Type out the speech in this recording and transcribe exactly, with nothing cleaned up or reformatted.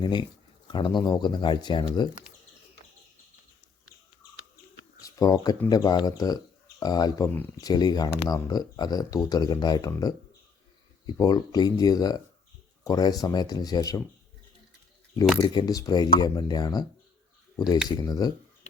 ഇങ്ങനെ കടന്നു നോക്കുന്ന കാഴ്ചയാണിത്. സ്പ്രോക്കറ്റിൻ്റെ ഭാഗത്ത് അല്പം ചെളി കാണുന്നുണ്ട്, അത് തൂത്തെടുക്കേണ്ടതായിട്ടുണ്ട്. ഇപ്പോൾ ക്ലീൻ ചെയ്ത കുറേ സമയത്തിന് ശേഷം ലൂബ്രിക്കൻ്റ് സ്പ്രേ ചെയ്യാൻ വേണ്ടിയാണ് ഉദ്ദേശിക്കുന്നത്.